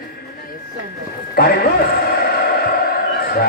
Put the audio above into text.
Tarik terus.